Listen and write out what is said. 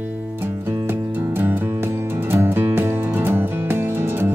(no speech)